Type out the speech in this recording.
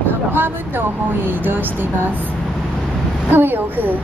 光化門の方へ移動しています。各位游客。